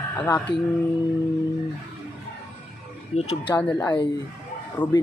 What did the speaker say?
Ang aking YouTube channel ay Ruben.